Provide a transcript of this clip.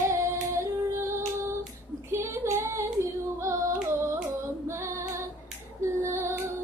Better off giving you all my love.